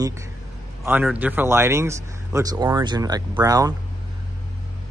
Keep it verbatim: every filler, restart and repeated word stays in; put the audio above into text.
Under different lightings, it looks orange and like brown.